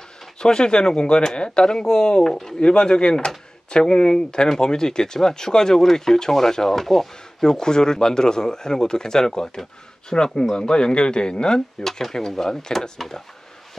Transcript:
손실되는 공간에 다른 거 일반적인 제공되는 범위도 있겠지만 추가적으로 이렇게 요청을 하셔갖고 이 구조를 만들어서 하는 것도 괜찮을 것 같아요. 수납 공간과 연결되어 있는 이 캠핑 공간 괜찮습니다.